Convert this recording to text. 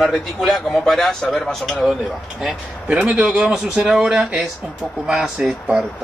Retícula como para saber más o menos dónde va, ¿eh? Pero el método que vamos a usar ahora es un poco más espartano.